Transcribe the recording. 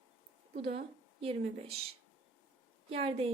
Bu da 25. Yer